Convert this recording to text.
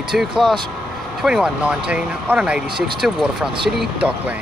2 class, 2119 on an 86 to Waterfront City, Docklands.